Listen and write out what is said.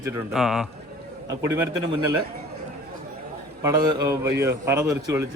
വെച്ചിട്ടുണ്ട്. ആ കൊടിമരത്തിന് മുന്നിൽ പറ തെറിച്ച്.